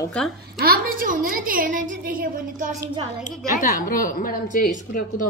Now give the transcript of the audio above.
हल्का। हाम्रो चाहिँ हुँदैन त्यो, हेर्न चाहिँ देख्यो भने तर्सिन्छ होला कि। यता हाम्रो म्याडम चाहिँ स्कुटर कुदाउनु।